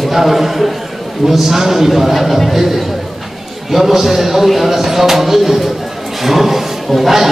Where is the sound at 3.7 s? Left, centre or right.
Centre.